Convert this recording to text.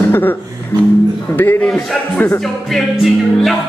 Beard I shall twist your beard till you laugh.